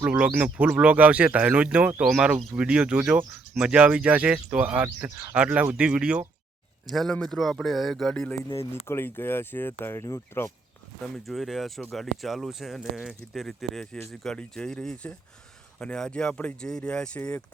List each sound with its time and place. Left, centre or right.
0.0 s speech: centre
6.8 s speech: centre
8.7 s speech: left
11.0 s speech: centre